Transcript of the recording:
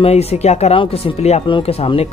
मैं इसे क्या कर रहा हूँ कि सिंपली आप लोगों के सामने।